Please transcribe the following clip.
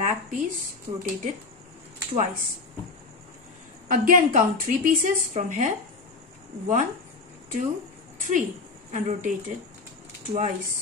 Black piece, rotate it twice. Again count 3 pieces from here. 1, 2, 3 and rotate it twice.